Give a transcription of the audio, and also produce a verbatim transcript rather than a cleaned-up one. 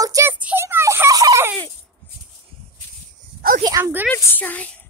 Just hit my head! Okay, I'm gonna try.